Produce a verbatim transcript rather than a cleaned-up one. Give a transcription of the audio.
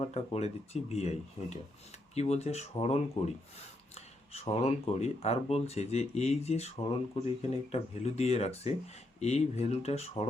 করে দিচ্ছি ভিআই। এটা কি বলছে? সরল করি, সরল করি। আর বলছে যে এই যে সরল করে এখানে একটা ভ্যালু দিয়ে রাখছে, এই ভ্যালুটা সরল।